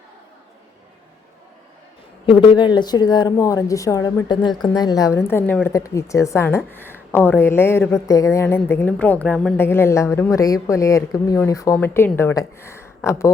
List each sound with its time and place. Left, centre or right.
2.2 s a woman's voice: left